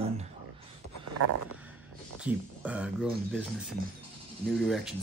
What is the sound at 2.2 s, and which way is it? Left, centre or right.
Speech, centre.